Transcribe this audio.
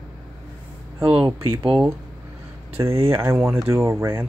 Hello people. Today I want to do a rant.